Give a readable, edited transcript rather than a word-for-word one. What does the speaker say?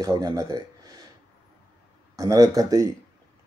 Xaw ɲa na tere. A na daga katey.